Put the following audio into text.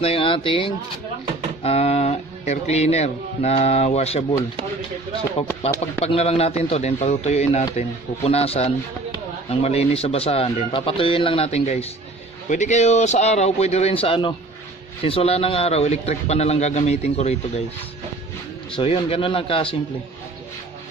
Na yung ating air cleaner na washable. So papagpag na lang natin to, then patutuyuin natin, pupunasan ng malinis sa basahan din. Papatuyuin lang natin guys. Pwede kayo sa araw, pwede rin sa ano. Since wala ng araw, electric pan na lang gagamitin ko rito guys. So yun, ganun lang kasimple.